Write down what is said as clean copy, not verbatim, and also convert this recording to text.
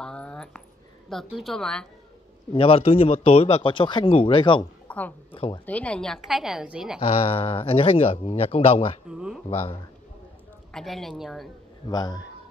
Đầu tư cho mà. Nhà bà Tư, nhưng mà tối bà có cho khách ngủ đây không? Không. Không à? Tối là nhà khách ở dưới này. À, nhà khách ở nhà cộng đồng à? Ừ. Và ở đây là nhà. Và.